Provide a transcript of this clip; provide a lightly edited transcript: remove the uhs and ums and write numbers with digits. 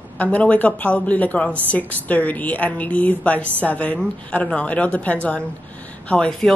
I'm gonna wake up probably like around 6:30 and leave by 7. I don't know, it all depends on how I feel.